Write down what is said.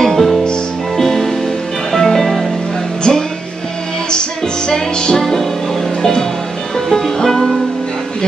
This sensation. Oh.